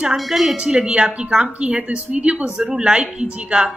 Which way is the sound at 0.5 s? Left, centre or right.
Centre.